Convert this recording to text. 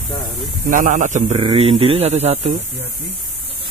Ini anak-anak jemberindil satu-satu. Hati-hati.